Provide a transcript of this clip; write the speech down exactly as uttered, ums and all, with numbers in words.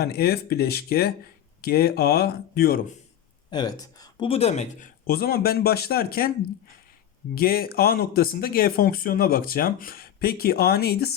Yani F bileşke G A diyorum. Evet. Bu bu demek. O zaman ben başlarken G A noktasında G fonksiyonuna bakacağım. Peki A neydi?